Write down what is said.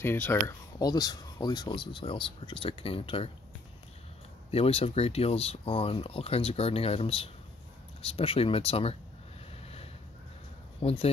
Canadian Tire. All these hoses I also purchased at Canadian Tire. They always have great deals on all kinds of gardening items, especially in midsummer. One thing.